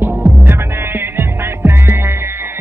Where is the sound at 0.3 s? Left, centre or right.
Right.